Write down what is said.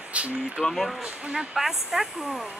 ¿Y tú, amor? Yo una pasta con